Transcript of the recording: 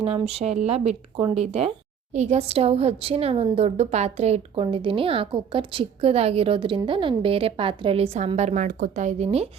ಅಂಶ ಎಲ್ಲ ಬಿಟ್ಕೊಂಡಿದೆ. ಈಗ ಸ್ಟವ್ ಹಚ್ಚಿ ನಾನೊಂದು ದೊಡ್ಡ ಪಾತ್ರೆ ಇಟ್ಕೊಂಡಿದ್ದೀನಿ. ಆ ಕುಕ್ಕರ್ ಚಿಕ್ಕದಾಗಿರೋದ್ರಿಂದ ನಾನು ಬೇರೆ ಪಾತ್ರೆಯಲ್ಲಿ ಸಾಂಬಾರು ಮಾಡ್ಕೋತಾ ಇದ್ದೀನಿ.